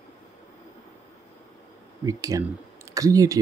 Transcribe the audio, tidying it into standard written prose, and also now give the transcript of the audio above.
We can create